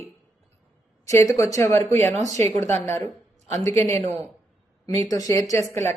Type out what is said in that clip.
చేతికి వచ్చే వరకు అనౌన్స్ చేయకూడదు అన్నారు. అందుకే నేను మీతో షేర్ చేసుకోలేక.